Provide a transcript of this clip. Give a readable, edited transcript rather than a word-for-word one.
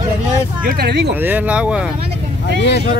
Yo te le digo. A 10 el agua. A 10.